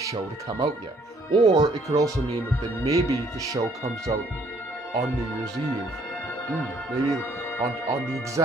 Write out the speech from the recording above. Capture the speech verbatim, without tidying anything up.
Show to come out yet. Or it could also mean that maybe the show comes out on New Year's Eve. Mm, maybe on, on the exact